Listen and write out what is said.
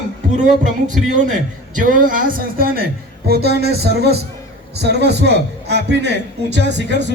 પૂર્વ પ્રમુખશ્રીઓને, જેઓ આ સંસ્થાને પોતાને સર્વસ્વ આપીને ઊંચા શિખર.